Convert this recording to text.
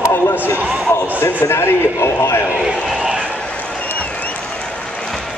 Alessi of Cincinnati, Ohio.